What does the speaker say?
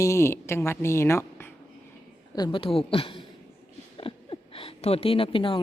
จังหวัดนี้เนาะ เอิ้นบ่ถูก โทษทีนะพี่น้อง